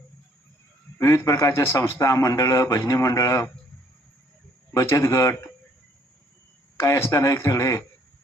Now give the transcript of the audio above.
विविध प्रकारच्या संस्था, मंडळं, भजनी मंडळं, बचत गट काय असताना सगळे.